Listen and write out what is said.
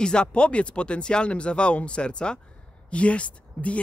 I zapobiec potencjalnym zawałom serca, jest dieta.